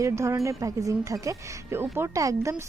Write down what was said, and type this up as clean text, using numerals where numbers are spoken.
ধরনের প্যাকেজিং থাকে যে উপরটা একদম।